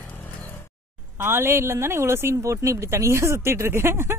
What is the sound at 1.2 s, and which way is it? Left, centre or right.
Speech, right.